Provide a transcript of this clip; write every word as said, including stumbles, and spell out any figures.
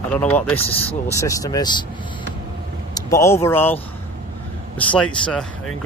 I don't know what this is, little system is. But overall, the slates are in